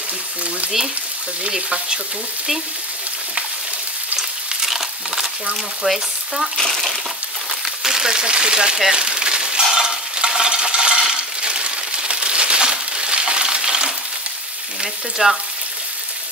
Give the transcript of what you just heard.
I fusi, così li faccio tutti. Buttiamo questa e poi faccio già che mi metto già.